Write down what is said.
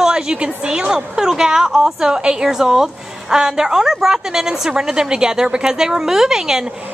As you can see, little poodle gal, also 8 years old. Their owner brought them in and surrendered them together because they were moving, and